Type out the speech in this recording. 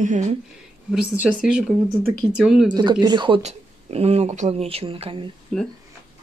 Угу. Просто сейчас вижу, как будто такие темные. Только такие переход намного плавнее, чем на камень. Да?